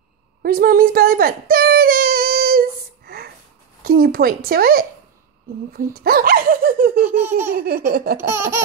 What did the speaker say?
Where's mommy's belly button? There it is! Can you point to it? Can you point to